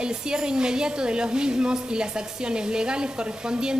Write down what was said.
El cierre inmediato de los mismos y las acciones legales correspondientes.